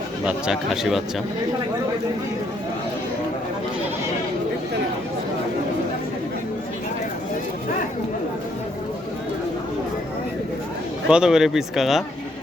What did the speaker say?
বাচ্চা, খাসি বাচ্চা। কত করে পিস কাকা?